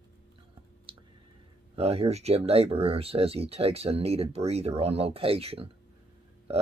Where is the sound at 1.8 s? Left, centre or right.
Right.